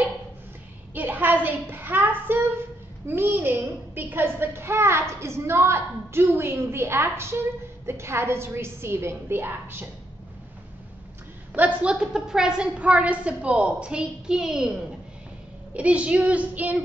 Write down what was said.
It has a passive meaning because the cat is not doing the action, the cat is receiving the action. Let's look at the present participle, taking. It is used in